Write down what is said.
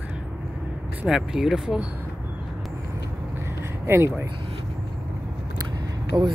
Isn't that beautiful? Anyway, what was